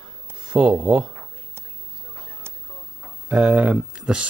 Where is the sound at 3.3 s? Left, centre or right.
Right.